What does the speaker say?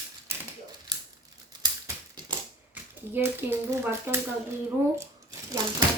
비결 게임도 막장까지로 양파.